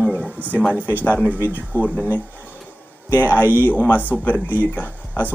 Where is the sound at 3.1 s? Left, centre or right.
Left.